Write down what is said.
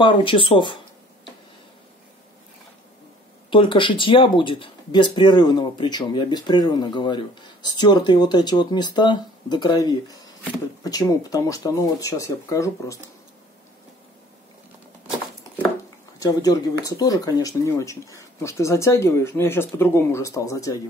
Пару часов только шитья будет, беспрерывного причем, я беспрерывно говорю. Стертые вот эти вот места до крови. Почему? Потому что, ну вот сейчас я покажу просто. Хотя выдергивается тоже, конечно, не очень. Потому что ты затягиваешь, но я сейчас по-другому уже стал затягивать.